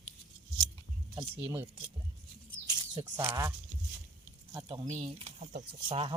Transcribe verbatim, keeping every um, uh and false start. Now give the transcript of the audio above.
คันสีมืด ศึกษา เราต้องมีเราต้องศึกษา.